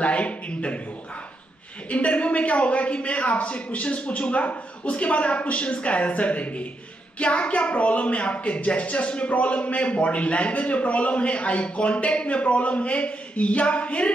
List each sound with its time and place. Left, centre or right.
0.0 s a man's voice: left
1.9 s speech: left